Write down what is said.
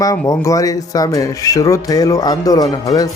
મોંઘવારી સામે શરૂ થયેલું આંદોલન હવે.